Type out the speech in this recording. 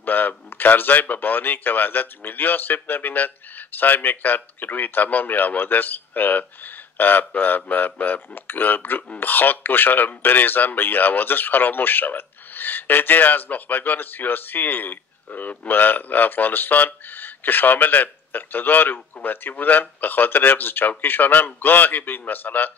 کرزی به بهانه که وحدت ملی آسیب نبیند سعی می‌کرد که روی تمام حوادث خاک بریزن و این حوادث فراموش شود. عده از نخبگان سیاسی افغانستان که شامل اقتدار حکومتی بودن، به خاطر حفظ چوکیشان هم گاهی به این مسئله.